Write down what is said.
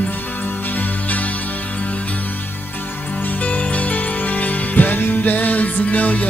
Brand new days, I know.